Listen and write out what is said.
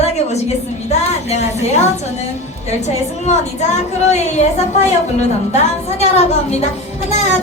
편하게 모시겠습니다. 안녕하세요. 저는 열차의 승무원이자 크루웨이의 사파이어 블루 담당 사냐라고 합니다. 하나,